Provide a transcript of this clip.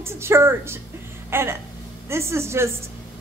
To church, and this is just,